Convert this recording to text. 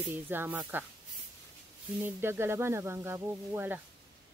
Ez'amaka. Lino eddagala, baana bange ab'obuwala.